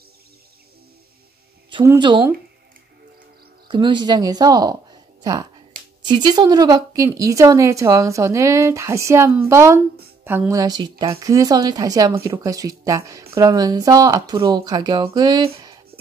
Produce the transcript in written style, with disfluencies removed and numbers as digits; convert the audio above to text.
종종 금융시장에서 자, 지지선으로 바뀐 이전의 저항선을 다시 한번 방문할 수 있다. 그 선을 다시 한번 기록할 수 있다. 그러면서 앞으로 가격을